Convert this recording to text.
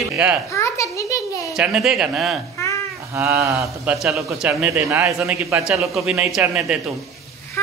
हाँ, चढ़ने देंगे। चढ़ने देगा ना? हाँ। हाँ, तो बच्चा लोग को चढ़ने देना, ऐसा नहीं कि बच्चा लोग को भी नहीं चढ़ने दे तुम।